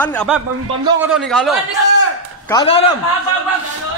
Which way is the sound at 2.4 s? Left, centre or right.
Centre.